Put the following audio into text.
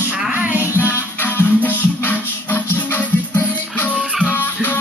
Hi.